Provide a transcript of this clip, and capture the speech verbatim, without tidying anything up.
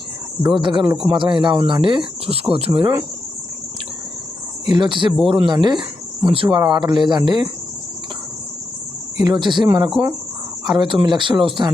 Door దగ్గర look మాత్రం ఇలా ఉందండి, చూసుకోవచ్చు మీరు. ఇల్లు వచ్చేసి బోర్ ఉందండి, మున్సిపల్ వాటర్ లేదండి. ఇల్లు వచ్చేసి మనకు అరవై తొమ్మిది లక్షలు వస్తుందండి.